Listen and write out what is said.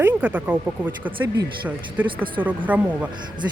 Маленька така упаковочка, це більша, 440 грамова. За